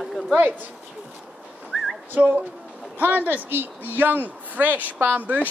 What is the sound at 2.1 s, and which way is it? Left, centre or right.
Speech, right.